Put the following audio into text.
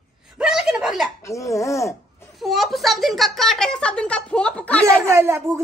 भगला कि नहीं भगला? फोप सब दिन का काटे है, सब दिन का फोप काटे है।